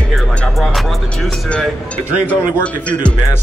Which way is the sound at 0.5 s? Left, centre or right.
Centre.